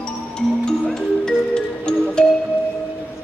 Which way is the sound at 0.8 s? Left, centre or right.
Centre.